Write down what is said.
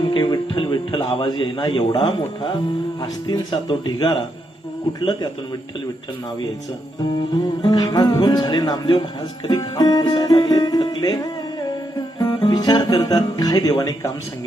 काही विठ्ठल विठ्ठल आवाज येईना. एवढा मोठा अस्थिंचा तो ढिगारा, कुठलं त्यातून विठ्ठल विठ्ठल नाव यायचं? घामाघूम झाले नामदेव महाराज, कधी घाम पुसायला लागले, थकले. विचार करतात, काय देवाने काम सांगितलं.